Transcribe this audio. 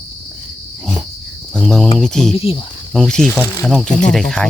นี่ เบิ่งวิธี วิธีบ่ เบิ่งวิธีก่อน สาวนงจึงสิได้ขาย